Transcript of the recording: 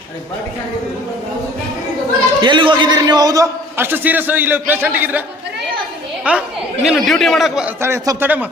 ಎಲ್ಲಿಗೆ ಹೋಗಿದ್ದೀರಿ ನೀವು? ಹೌದು, ಅಷ್ಟು ಸೀರಿಯಸ್ ಇಲ್ಲಿ ಪೇಷಂಟ್ಗಿದ್ರೆ? ಹಾಂ, ನೀನು ಡ್ಯೂಟಿ ಮಾಡಕ್ಕೆ ಸ್ವಲ್ಪ ತಡೆಮ್ಮ.